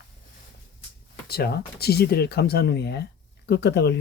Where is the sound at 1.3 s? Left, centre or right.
Left.